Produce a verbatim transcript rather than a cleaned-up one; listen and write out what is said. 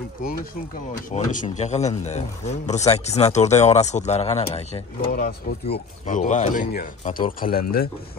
Полный шумка mashina. Полный шумка qilindi. Bir sakkiz motorda yog' расход lari qanaqa, aka? Yog' расход yo'q. Motor Yo'q, aka. qilingan. Motor qilindi.